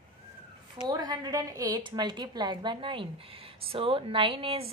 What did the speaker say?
408 multiplied by 9. So 9 is